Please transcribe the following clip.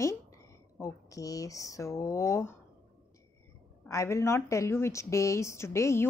Okay, so I will not tell you which day is today. You